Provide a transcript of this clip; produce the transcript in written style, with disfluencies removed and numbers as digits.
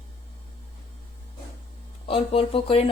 অল্প অল্প করে।